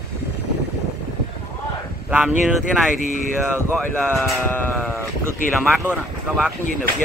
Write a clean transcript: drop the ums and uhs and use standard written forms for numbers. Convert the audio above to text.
Làm như thế này thì gọi là cực kỳ là mát luôn ạ. Các bác nhìn ở phía.